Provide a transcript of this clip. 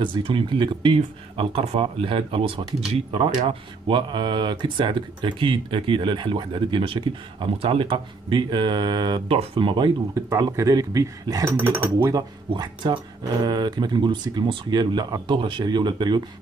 الزيتون. يمكن لك تضيف القرفه لهذه الوصفة، كتجي رائعة وكتساعدك أكيد أكيد على الحل واحد العدد ديال المشاكل المتعلقة بالضعف في المبايض، وكتتعلق كذلك بالحجم ديال البويضة، وحتى كما كنقولوا ال cycle menstruel ولا الدورة الشهرية ولا ال période.